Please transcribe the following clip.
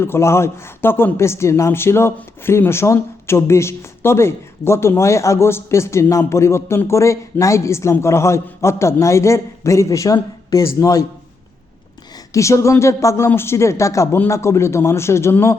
খোলা হয়। তখন পেজটির নাম ছিল ফ্রিমেসন 24। তবে গত 9 আগস্ট পেজটির নাম পরিবর্তন করে নাহিদ ইসলাম করা হয়, অর্থাৎ নাহিদের ভেরিফিকেশন পেজ নয়। কিশোরগঞ্জের পাগলা মসজিদের টাকা বন্যা কবলিত মানুষের জন্য।